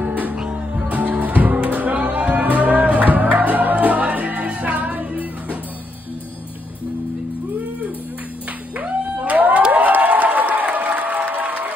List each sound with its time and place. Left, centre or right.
0.0 s music: right
0.4 s music: right
8.8 s a sound: right
9.7 s applause: right